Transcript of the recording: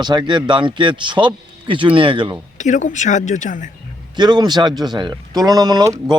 ধানক্ষেত সব কিছু নিয়ে গেল। কীরকম সাহায্য চান? কীরকম সাহায্য চাই? তুলনামূলক।